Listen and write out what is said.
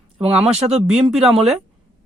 এবং আমার সাথেও বিএনপির আমলে।